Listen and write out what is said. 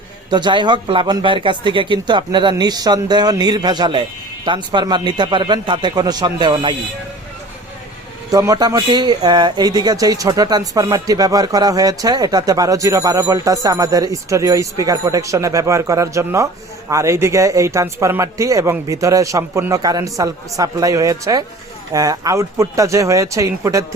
তো যাই হোক, প্লাবন ভাইয়ের কাছ থেকে কিন্তু আপনারা নিঃসন্দেহ নির্ভেজালে ট্রান্সফরমার নিতে পারবেন, তাতে কোনো সন্দেহ নাই। তো মোটামুটি এইদিকে যেই ছোট ট্রান্সফরমারটি ব্যবহার করা হয়েছে, এটাতে 12-0 12 ভোল্ট আছে আমাদের স্টেরিও স্পিকার প্রোটেকশনে ব্যবহার করার জন্য। আর এইদিকে এই ট্রান্সফরমারটি এবং ভিতরে সম্পূর্ণ কারেন্ট সাপ্লাই হয়েছে। আউটপুটটা যে হয়েছে ইনপুটের।